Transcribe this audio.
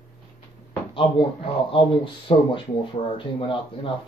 I want so much more for our team, and I